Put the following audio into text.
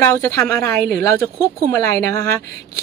เราจะทำอะไรหรือเราจะควบคุมอะไรนะคะ